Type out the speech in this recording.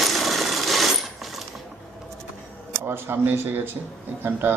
আবার সামনে এসে গেছে, এখানটা।